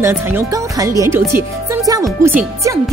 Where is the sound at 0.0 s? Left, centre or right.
Centre.